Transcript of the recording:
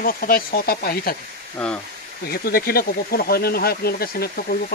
সদায় ছটা পাহি থাকে। সেইটো দেখিলে কপৌ ফুল হয়নে নহয় আপোনালোকে চিনাক্ত কৰিব।